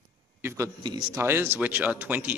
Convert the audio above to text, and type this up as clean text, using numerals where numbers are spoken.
You've got these tires, which are 20